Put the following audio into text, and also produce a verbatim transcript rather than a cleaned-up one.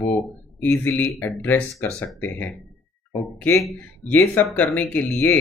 वो easily address कर सकते हैं। ओके, ये सब करने के लिए।